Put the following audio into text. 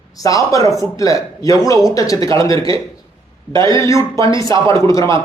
சாப்பிட்ற ஃபுட்டில் எவ்வளோ ஊட்டச்சத்து கலந்துருக்கு, டைல்யூட் பண்ணி சாப்பாடு கொடுக்குறோமா?